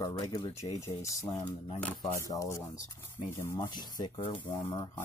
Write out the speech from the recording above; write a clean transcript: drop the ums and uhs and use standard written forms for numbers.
Our regular JJSlim, the $95 ones, made them much thicker, warmer,